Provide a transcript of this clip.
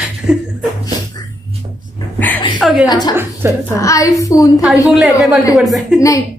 Okay. अच्छा, चलो, चलो। आईफोन। आईफोन लेके मल्टीवर्स से। नहीं।